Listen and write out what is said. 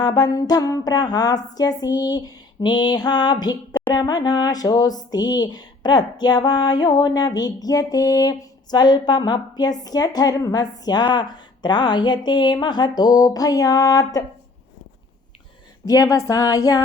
बन्धं प्रहास्यसि। नेहाभिक्रमनाशोऽस्ति प्रत्यवायो न विद्यते। स्वल्पमप्यस्य धर्मस्य त्रायते महतो भयात्। व्यवसाय।